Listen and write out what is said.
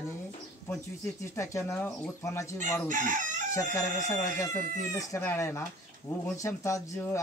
आणि 25 ते 30 टक्क्यानं उत्पन्नाची वाढ होती. शेतकऱ्याला सगळ्यात जास्त ती लष्कर आहे ना, उगवण क्षमता जो.